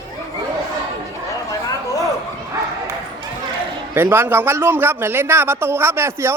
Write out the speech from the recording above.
เป็นบอลของวัดลุ่มครับแหมเล่นหน้าประตูครับแหมเสียว